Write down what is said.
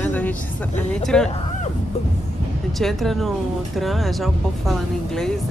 A gente entra no tram, é já o povo falando inglês.